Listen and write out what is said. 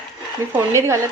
मी फोडणीत घालत.